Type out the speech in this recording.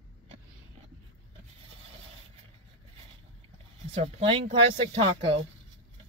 It's our plain classic taco.